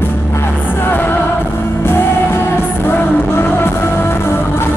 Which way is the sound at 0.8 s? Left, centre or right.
Left.